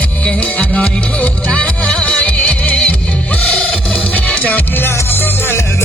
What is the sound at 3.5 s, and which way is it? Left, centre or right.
Music, centre.